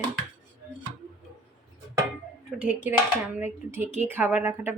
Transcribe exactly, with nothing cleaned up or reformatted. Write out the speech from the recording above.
একটু ঢেকে রাখি, আমরা একটু ঢেকেই খাবার রাখাটা।